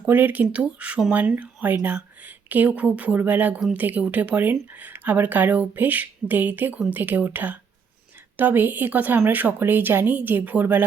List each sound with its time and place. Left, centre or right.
0.1 s speech: right